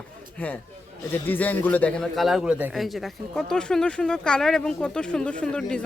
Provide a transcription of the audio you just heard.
হ্যাঁ, এই যে ডিজাইনগুলো দেখেন আর কালারগুলো দেখেন। এই যে দেখেন কত সুন্দর সুন্দর কালার এবং কত সুন্দর সুন্দর ডিজাইন।